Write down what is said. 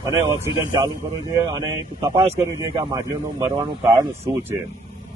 અને ઓક્સિજન ચાલુ કરવું જોઈએ અને એક તપાસ કરવી જોઈએ કે આ માછલીઓનું મરવાનું કારણ શું છે.